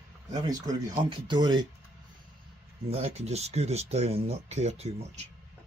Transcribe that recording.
Everything's going to be hunky-dory and that I can just screw this down and not care too much.